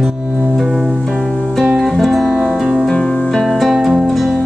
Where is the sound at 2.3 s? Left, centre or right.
Centre.